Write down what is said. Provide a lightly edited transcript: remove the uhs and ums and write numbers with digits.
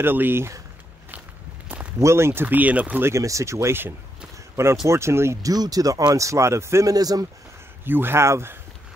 Readily willing to be in a polygamous situation. But unfortunately, due to the onslaught of feminism, you have